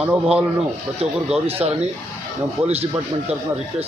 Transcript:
మనోభావాలను ప్రతి ఒక్కరు గౌరవిస్తారని మేము పోలీస్ డిపార్ట్మెంట్ తరఫున రిక్వెస్ట్.